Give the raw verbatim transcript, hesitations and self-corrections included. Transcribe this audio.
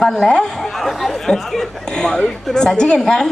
ಪಲ್ಲೆ ಸಜ್ಜಿಗೆ.